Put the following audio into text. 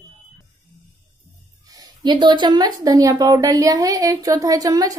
ये 2 चम्मच धनिया पाउडर लिया है, 1/4 चम्मच।